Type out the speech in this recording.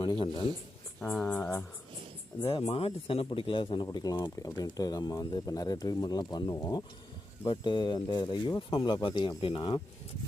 மணிகண்டன். இந்த மாடு செனை பிடிக்கல, செனை பிடிக்கலாம் அப்படின்ட்டு நம்ம வந்து இப்போ நிறைய ட்ரீட்மெண்ட்லாம் பண்ணுவோம். பட்டு அந்த யுவர் ஃபார்மில் பார்த்தீங்க அப்படின்னா.